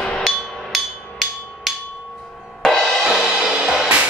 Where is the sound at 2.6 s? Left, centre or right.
Centre.